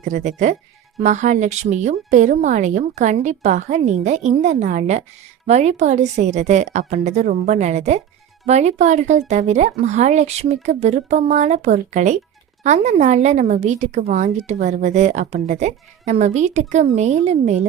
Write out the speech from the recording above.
இருக்கிறதுக்கு மகாலட்சுமியும் பெருமாளையும் கண்டிப்பாக நீங்கள் இந்த நாளில் வழிபாடு செய்கிறது அப்படின்றது ரொம்ப நல்லது. வழிபாடுகள் தவிர மகாலட்சுமிக்கு விருப்பமான பொருட்களை அந்த நாளில் நம்ம வீட்டுக்கு வாங்கிட்டு வருவது அப்படின்றது நம்ம வீட்டுக்கு மேலும் மேலும்.